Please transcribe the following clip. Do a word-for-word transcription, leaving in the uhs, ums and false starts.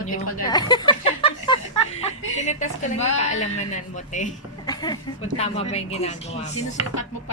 Nyo. Pag ano. Tinetest ko lang yung kaalamanan mo, te. Kung tama ba yung ginagawa mo. Sinusukat mo.